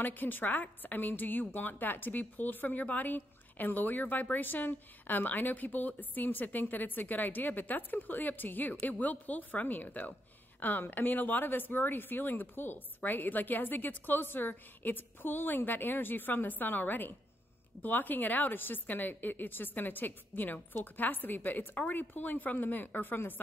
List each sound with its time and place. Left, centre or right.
0.0 s a woman's voice: left